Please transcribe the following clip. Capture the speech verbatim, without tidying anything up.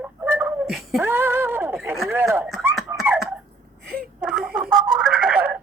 Rivera.